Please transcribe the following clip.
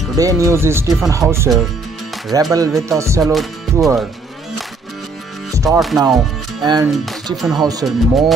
Today news is Stjepan Hauser, Rebel with a Solo Tour. Start now, and Stjepan Hauser more